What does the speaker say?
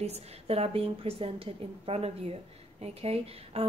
that are being presented in front of you, okay?